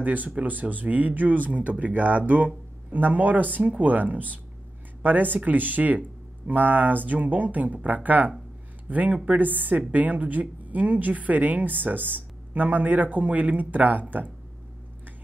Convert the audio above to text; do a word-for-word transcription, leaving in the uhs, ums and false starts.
Agradeço pelos seus vídeos, muito obrigado. Namoro há cinco anos. Parece clichê, mas de um bom tempo pra cá, venho percebendo de indiferenças na maneira como ele me trata.